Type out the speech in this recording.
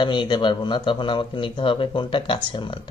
আমি নিতে পারবো না, তখন আমাকে নিতে হবে কোনটা? কাছের মানটা।